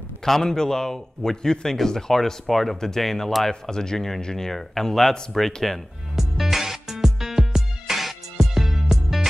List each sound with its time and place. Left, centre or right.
0.2 s a man's voice: centre
2.4 s a man's voice: centre
6.1 s music: centre